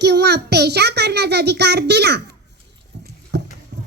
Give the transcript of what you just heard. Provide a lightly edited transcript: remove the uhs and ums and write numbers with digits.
किंवा पेशा करण्याचा अधिकार दिला.